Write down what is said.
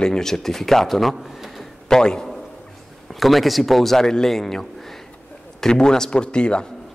Legno certificato, no? Poi, com'è che si può usare il legno? Tribuna sportiva.